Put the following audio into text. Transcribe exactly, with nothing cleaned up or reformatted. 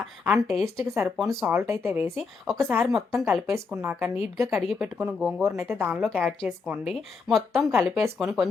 And టేస్ట్కి సరిపోని salt అయితే వేసి ఒకసారి మొత్తం కలిపేసుకున్నాక నీట్గా కడిగి పెట్టుకున్న గోంగూరను అయితే దానిలోకి యాడ్ చేసుకోండి. మొత్తం కలిపేసుకొని కొంచెం.